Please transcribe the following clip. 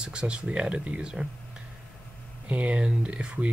Successfully added the user. And if we